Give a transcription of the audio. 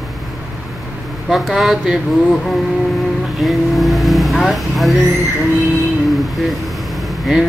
فکاتبوہم ان علمتم۔